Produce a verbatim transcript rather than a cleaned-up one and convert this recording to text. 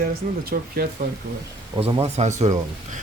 Arasında da çok fiyat farkı var. O zaman sensör alalım.